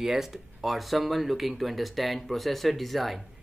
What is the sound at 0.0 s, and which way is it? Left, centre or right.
Speech, centre.